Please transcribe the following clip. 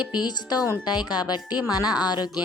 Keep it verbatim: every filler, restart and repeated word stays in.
పీచుతో ఉంటాయి కాబట్టి మన ఆరోగ్యం.